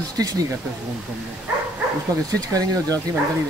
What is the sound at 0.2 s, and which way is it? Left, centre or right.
Speech, right.